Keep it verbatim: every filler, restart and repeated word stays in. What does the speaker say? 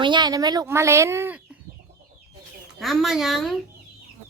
ไม่ใหญ่นะแม่ลูกมาเล่น หามมาหยัง